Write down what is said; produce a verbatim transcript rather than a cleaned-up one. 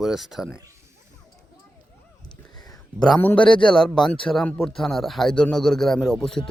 স্থানে। ব্রাহ্মণবাড়িয়া জেলার বাঞ্ছারামপুর থানার হায়দরনগর গ্রামের অবস্থিত।